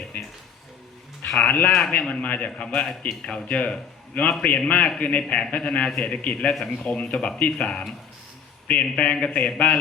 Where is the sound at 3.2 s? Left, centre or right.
Centre.